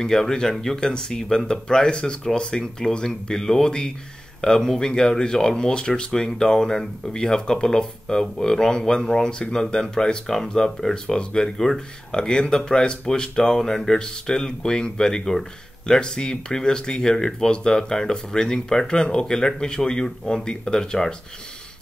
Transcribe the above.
Average, and you can see when the price is crossing, closing below the moving average, almost it's going down, and we have couple of wrong signal, then price comes up, it was very good. Again the price pushed down and it's still going very good. Let's see, previously here it was the kind of ranging pattern. Okay, let me show you on the other charts.